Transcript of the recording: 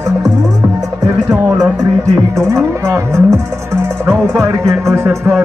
Évitons la critique de No bargain nous sépare.